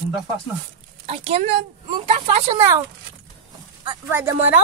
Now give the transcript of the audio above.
Não dá fácil, não. Aqui não tá fácil, não. Vai demorar.